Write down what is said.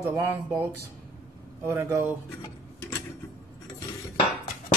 The long bolts are gonna go.